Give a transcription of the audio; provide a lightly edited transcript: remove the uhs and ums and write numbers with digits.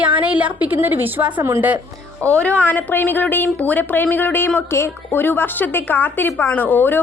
ആനയിൽ അർപ്പിക്കുന്നൊരു വിശ്വാസമുണ്ട്. ഓരോ ആനപ്രേമികളുടെയും പൂരപ്രേമികളുടെയും ഒക്കെ ഒരു വർഷത്തെ കാത്തിരിപ്പാണ് ഓരോ.